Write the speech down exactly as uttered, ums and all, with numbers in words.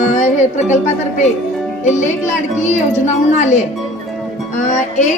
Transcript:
हे प्रकल्पातर्फे लेक लाडकी योजना म्हणून आली आहे. अ, एक.